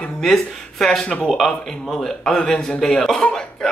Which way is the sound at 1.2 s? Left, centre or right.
Centre.